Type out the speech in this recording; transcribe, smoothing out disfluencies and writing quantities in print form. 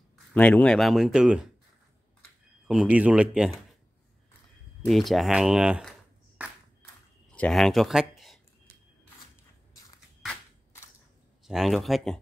Nay đúng ngày 30 tháng 4, không được đi du lịch kìa. Đi trả hàng cho khách. Trả hàng cho khách này.